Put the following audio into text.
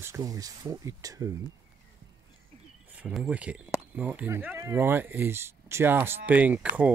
Score is 42 for no wicket. Martin Wright is just being caught.